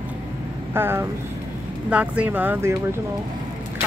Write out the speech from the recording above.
Noxzema, the original.